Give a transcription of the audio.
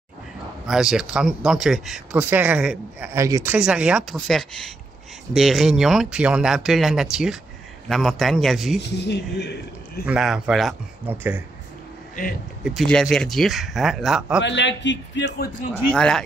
Ouais, je vais reprendre. Donc, pour faire un lieu très agréable, pour faire des réunions, et puis on a un peu la nature, la montagne, la vue. Là, voilà. Donc, et puis de la verdure, hein, là, hop. Voilà, Voilà.